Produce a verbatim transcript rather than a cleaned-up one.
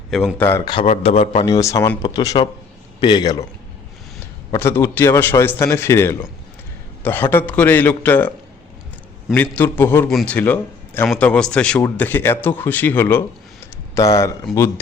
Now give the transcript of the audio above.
এবং তার খাবার দাবার, পানীয়, সামানপত্র সব পেয়ে গেল। অর্থাৎ উটটি আবার স্বস্থানে ফিরে এলো। তো হঠাৎ করে এই লোকটা মৃত্যুর প্রহর গুনছিল, এমত অবস্থায় সে উট দেখে এত খুশি হলো, তার বুদ্ধি।